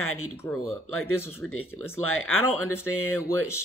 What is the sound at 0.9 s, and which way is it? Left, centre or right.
Speech, left.